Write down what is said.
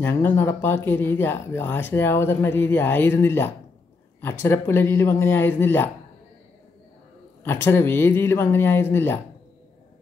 ഞങ്ങൾ നടപ്പാക്കിയ രീതി ആശയാവതരണ രീതി ആയിരുന്നില്ല. അക്ഷരപ്പുലരിയിലും അങ്ങനെ ആയിരുന്നില്ല, അക്ഷരവേദിയിലും അങ്ങനെ ആയിരുന്നില്ല.